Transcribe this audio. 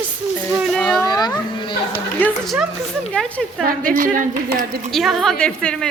Böyle ya. Ağlayarak günlüğüne yazabilirsin. Yazacağım kızım gerçekten. Defterim. Eğlenceli yerde biz İHH defterime.